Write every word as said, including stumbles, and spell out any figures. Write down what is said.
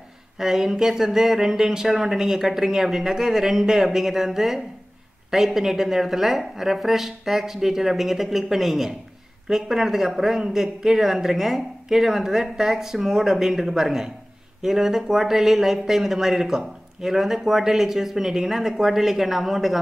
In case வந்து ரெண்டு இன்ஸ்டால்மெண்ட்டை நீங்கள் கட்டுறீங்க அப்படின்னாக்கா இது ரெண்டு அப்படிங்கிறத வந்து டைப் பண்ணிவிட்டு இந்த இடத்துல refresh tax detail அப்படிங்கிறத கிளிக் பண்ணிங்க. கிளிக் பண்ணதுக்கப்புறம் இங்கே கீழே வந்துருங்க. கீழே வந்ததை டேக்ஸ் மோட் அப்படின்னு இருக்கு பாருங்கள். இதில் வந்து quarterly, life time இது மாதிரி இருக்கும். இதில் வந்து குவார்ட்டர்லி சூஸ் பண்ணிட்டீங்கன்னா அந்த குவார்ட்டர்லிக்கான அமௌண்ட்டு.